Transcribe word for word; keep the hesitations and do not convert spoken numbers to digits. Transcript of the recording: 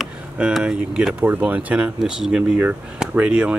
Uh, you can get a portable antenna. This is gonna be your radio.